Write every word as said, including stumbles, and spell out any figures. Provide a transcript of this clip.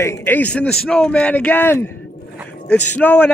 Ace and the Snowman again. It's snowing.